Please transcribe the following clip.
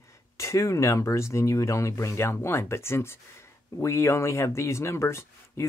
two numbers, then you would only bring down one. But since we only have these numbers, you